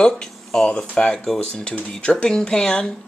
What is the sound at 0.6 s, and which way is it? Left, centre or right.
Speech, left.